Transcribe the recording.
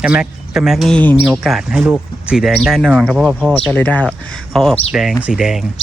เจ้าแม็กนี่มีโอกาสให้ลูกสีแดงได้แน่นอนครับเพราะว่าพ่อเจ้าเรด้าเขาออกแดงสีแดง